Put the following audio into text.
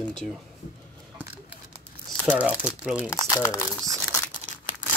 Into. Start off with Brilliant Stars.